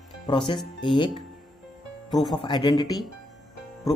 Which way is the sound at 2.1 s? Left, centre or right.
Centre.